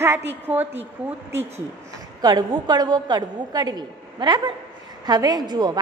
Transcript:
તીખો, તીખું, તીખી. કડવું, કડવો, કડવું, કડવી. બરાબર? હવે જુઓ.